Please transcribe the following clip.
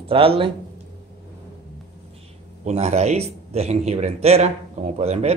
Mostrarle una raíz de jengibre entera, como pueden ver.